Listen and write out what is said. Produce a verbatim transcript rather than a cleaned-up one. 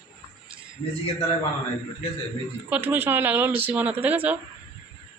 ম্যাজিকের দ্বারা বানানো এগুলো, ঠিক আছে? ম্যাজিক। কতক্ষণ সময় লাগলো লুচি বানাতে, দেখেছো?